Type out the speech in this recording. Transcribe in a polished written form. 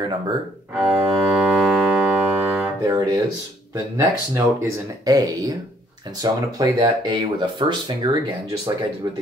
Number. There it is. The next note is an A, and so I'm going to play that A with a first finger again, just like I did with the